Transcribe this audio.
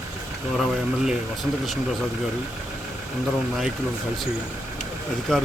గౌరవ ఎమ్మెల్యే వసంత కృష్ణ ప్రసాద్ గారు, అందరం నాయకులు కలిసి అధికారులు.